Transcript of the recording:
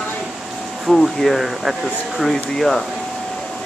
Food here at the Sprizia.